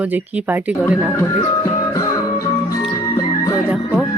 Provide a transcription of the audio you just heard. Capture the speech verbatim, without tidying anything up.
যে কি পার্টি করে না করে। তো দেখো।